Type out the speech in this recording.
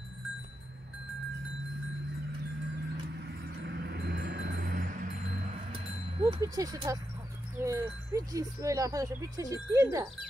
Bu bir çeşit bir cins böyle arkadaşlar. Bir çeşit değil de.